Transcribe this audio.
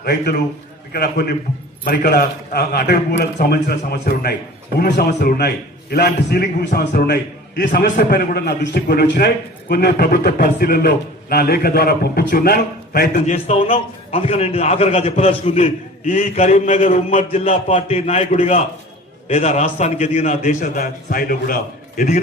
రైతులు ఇక్కడ కొన్ని మరి ఇక్కడ అటవీ భూములకు సంబంధించిన సమస్యలు ఉన్నాయి, భూమి సమస్యలు ఉన్నాయి, ఇలాంటి సీలింగ్ భూమి సమస్యలు ఉన్నాయి. ఈ సమస్య పైన కూడా నా దృష్టికి కొన్ని వచ్చినాయి. కొన్ని ప్రభుత్వ పరిశీలనలో నా లేఖ ద్వారా పంపించి ఉన్నాను, ప్రయత్నం చేస్తా ఉన్నాం. అందుకని నేను ఆఖరిగా చెప్పదలుచుకుంది, ఈ కరీంనగర్ ఉమ్మడి జిల్లా పార్టీ నాయకుడిగా లేదా రాష్ట్రానికి ఎదిగిన దేశ స్థాయిలో కూడా ఎదిగిన.